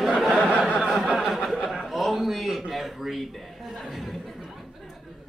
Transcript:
Only every day.